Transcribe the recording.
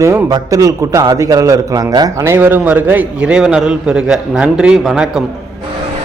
பக்தர்கள் கூட்டம் அதிக அளவில் இருக்கலாங்க. அனைவரும் வருக, இறைவன் அருள் பெறுக. நன்றி, வணக்கம்.